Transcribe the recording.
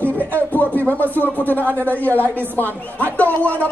People, help poor people. I must put in the hand in the ear like this, man. I don't want to.